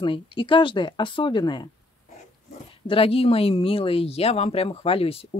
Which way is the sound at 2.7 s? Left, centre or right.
Centre.